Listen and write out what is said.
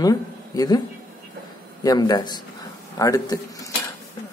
இது M dash. அடுத்து.